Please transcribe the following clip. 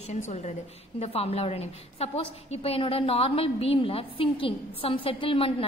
சொல்றது இந்த ஃபார்முலாவோட name. Suppose இப்போ என்னோட நார்மல் பீம்ல sinking some settlement.